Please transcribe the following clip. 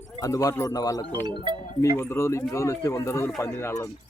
అందుబాటులో ఉన్న వాళ్ళకు మీ 100 రోజులు, ఇన్ని రోజులు వస్తే 100 రోజులు పని.